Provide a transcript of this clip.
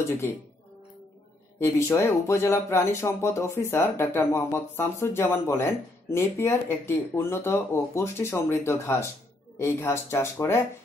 উপযোগী। এ বিষয়ে উপজেলা প্রাণী সম্পদ অফিসার ডাক্তার মোহাম্মদ শামসুজ্জামান বলেন, নেপিয়ার একটি উন্নত ও পুষ্টি সমৃদ্ধ ঘাস। এই ঘাস চাষ করে